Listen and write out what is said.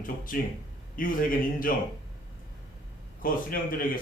족징, 이웃에겐 인정, 그 수령들에게.